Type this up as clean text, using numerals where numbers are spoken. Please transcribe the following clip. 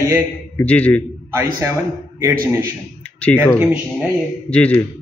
ये जी। i7 8 generation. ठीक हो। की मशीन है ये। जी।